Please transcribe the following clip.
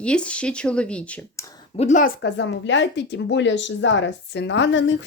Є ще чоловічі. Будь ласка, замовляйте, тим більше, що зараз ціна на них.